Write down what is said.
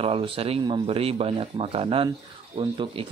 Terlalu sering memberi banyak makanan untuk ikan.